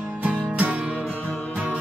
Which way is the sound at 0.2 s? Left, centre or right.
Right.